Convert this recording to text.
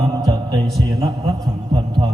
ญจะ เตเชนะ รักขัง พันธา